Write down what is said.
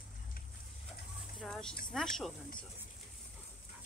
Traži, si našao Hanzo?